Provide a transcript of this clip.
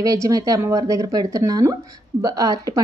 నైవేద్యం అయితే అమ్మవారి దగ్గర పెడుతున్నాను. అరటి.